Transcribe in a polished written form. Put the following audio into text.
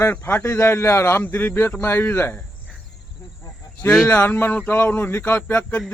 ફાટી જાય એટલે આ રામધરી બેટમાં આવી જાય. છેલ્લે હનુમાનનું તળાવનું નિકાલ પેક કરી.